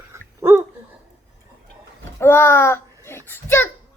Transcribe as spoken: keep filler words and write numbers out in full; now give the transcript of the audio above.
와, 진짜.